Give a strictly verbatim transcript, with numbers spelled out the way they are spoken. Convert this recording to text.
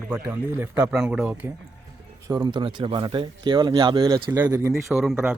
పట్టే ఉంది. Left apron కూడా ఓకే. షోరూమ్తో వచ్చిన బానటే. కేవలం యాభై వేల చిల్లర తిరిగింది. Showroom track.